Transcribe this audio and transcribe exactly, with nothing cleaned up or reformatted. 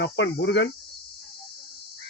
Appan Murugan.